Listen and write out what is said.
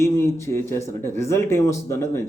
ఏమి చేస్తానంటే రిజల్ట్ ఏమొస్తుంది అన్నది నేను.